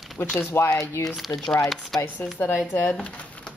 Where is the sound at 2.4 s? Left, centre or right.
Left.